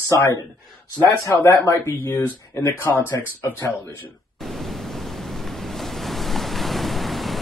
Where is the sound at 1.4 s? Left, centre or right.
Left.